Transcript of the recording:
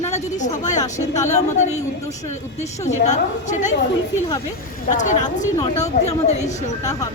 আপনারা যদি সবাই আসেন তাহলে আমাদের এই উদ্দেশ্য যেটা সেটাই ফুলফিল হবে। আজকে রাত্রি 9টা অবধি আমাদের এই শোটা হবে।